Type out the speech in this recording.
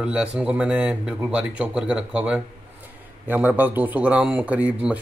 लहसुन को मैंने बिल्कुल बारीक चॉप करके रखा हुआ है। ये हमारे पास 200 ग्राम करीब।